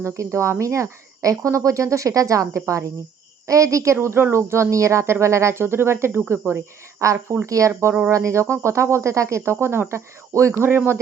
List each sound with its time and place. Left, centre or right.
0.0 s speech: right
4.0 s speech: right
9.4 s speech: right
10.6 s speech: right